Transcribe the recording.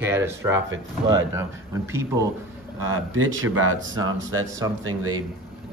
Catastrophic flood. Now, when people bitch about sumps, that's something they